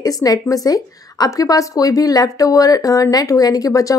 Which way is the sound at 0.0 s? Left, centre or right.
Left.